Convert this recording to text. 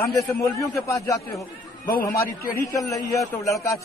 हम जैसे मौलवियों के पास जाते हो, बहू हमारी टेढ़ी चल रही है तो लड़का।